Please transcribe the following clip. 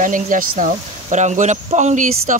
Running just now, but I'm going to pound these stuff.